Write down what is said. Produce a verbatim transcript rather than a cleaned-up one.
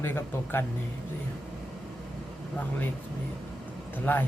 เลยกับตัวกันนี่ วางเลขนี่ ทลาย